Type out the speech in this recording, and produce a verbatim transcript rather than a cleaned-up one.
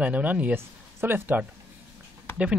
nine nine one yes. So let's start. Definition.